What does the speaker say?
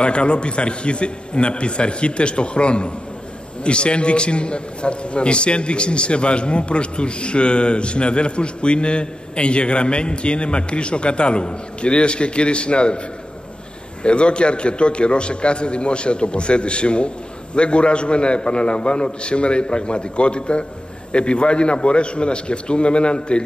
Παρακαλώ να πειθαρχείτε στο χρόνο. Εις ένδειξη σεβασμού προς τους συναδέλφους που είναι εγγεγραμμένοι και είναι μακρύς ο κατάλογος. Κυρίες και κύριοι συνάδελφοι, εδώ και αρκετό καιρό σε κάθε δημόσια τοποθέτησή μου δεν κουράζομαι να επαναλαμβάνω ότι σήμερα η πραγματικότητα επιβάλλει να μπορέσουμε να σκεφτούμε με έναν τελείως